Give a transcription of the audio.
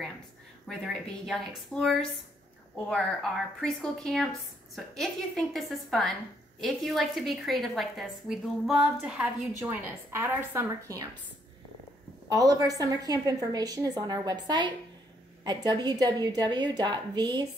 Whether it be Young Explorers or our preschool camps. So if you think this is fun, if you like to be creative like this, we'd love to have you join us at our summer camps. All of our summer camp information is on our website at www.vcfc.org.